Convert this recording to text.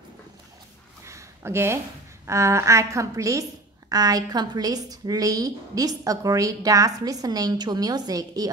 Okay, I completely disagree that listening to music is.